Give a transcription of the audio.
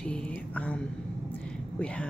We have.